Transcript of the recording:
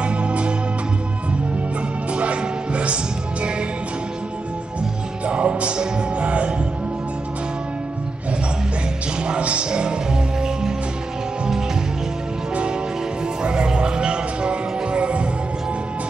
The bright, blessed day, the dark sacred night, and I think to myself, what a wonderful world.